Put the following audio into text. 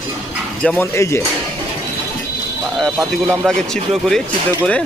যেমন এই যে পাতিগুলো আমরা আগে ছিদ্র করি, ছিদ্র করে।